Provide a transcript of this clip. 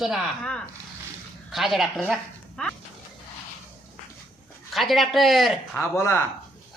ना. हा. खाजे डॉक्टर ना? खाजे डॉक्टर. हा, बोला.